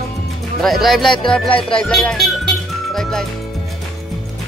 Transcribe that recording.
Drive light, drive light, drive light, drive light.